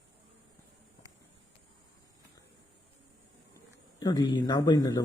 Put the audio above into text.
ကျွန်တော်ဒီနောက်ပိတ်နှလုံး။